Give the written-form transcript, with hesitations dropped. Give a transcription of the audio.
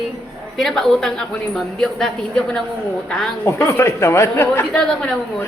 Pinapautang ako ni ma'am. Dati hindi ako nangungutang. Oh, mabait naman. Oo, hindi talaga ako nangungutang.